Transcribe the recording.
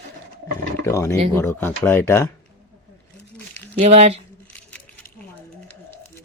এটা অনেক বড় কাঁকড়া এটা। এবার।